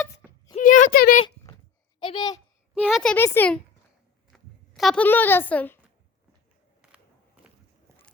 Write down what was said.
Nihat ebe. Ebe. Nihat ebesin. Kapının oradasın.